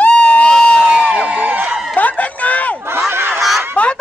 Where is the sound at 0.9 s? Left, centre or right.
Right.